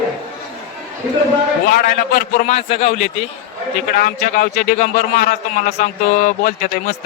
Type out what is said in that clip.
वाढायला भरपूर माणसं गावली ती. तिकडं आमच्या गावचे दिगंबर महाराज तुम्हाला सांगतो बोलतात मस्त.